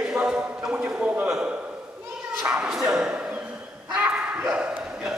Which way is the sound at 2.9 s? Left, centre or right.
Centre.